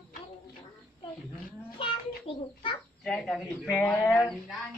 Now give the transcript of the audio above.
Cek Kang Ibel.